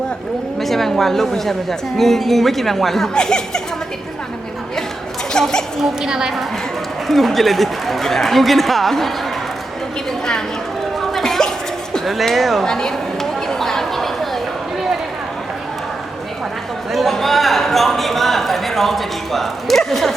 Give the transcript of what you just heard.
ไม่ใช่แมงวันลูกไม่ใช่ไม่ใช่งูงูไม่กินแมงวันลูก ถ้ามันติดขึ้นมาทำไงนะเนี่ย งูกินอะไรคะ งูกินอะไรดิ งูกินหาง งูกินหาง งูกินอึ่งอ่างไง เข้าไปแล้ว เร็ว อันนี้งูกินอึ่งอ่าง กินเฉย นี่ขอหน้าตรง บอกว่าร้องดีมากแต่ไม่ร้องจะดีกว่า